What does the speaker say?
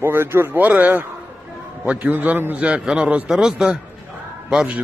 Bavê George bare ye. Wekî hûn zanin müziğe qena raste rast e. Berf jî.